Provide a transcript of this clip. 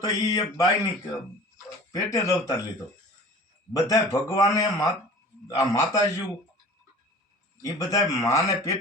તો એ એક બાઈની પેટે જ અવતાર લીધો. બધા ભગવાને આ માતાજી એ બધા માને પેટે.